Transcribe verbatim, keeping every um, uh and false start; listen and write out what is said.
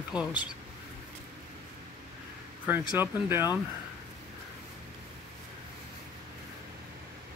Closed. Cranks up and down.